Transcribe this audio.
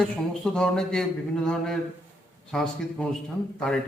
সমস্ত ধরনের যে বিভিন্ন ধরনের সাংস্কৃতিক অনুষ্ঠান তার এটা।